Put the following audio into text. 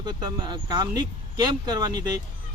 તમે કામ નહીં કેમ કરવા નહીં દે?